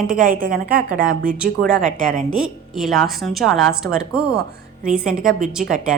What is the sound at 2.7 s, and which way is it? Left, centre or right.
A woman's voice, centre.